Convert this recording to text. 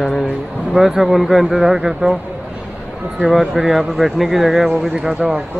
जाने देंगे। बस अब उनका इंतज़ार करता हूँ, उसके बाद फिर यहाँ पे बैठने की जगह है वो भी दिखाता हूँ आपको।